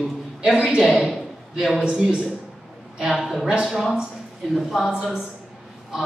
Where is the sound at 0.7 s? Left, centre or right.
Centre.